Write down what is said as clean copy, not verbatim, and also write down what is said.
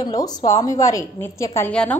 స్వామివారి నిత్య కళ్యాణం.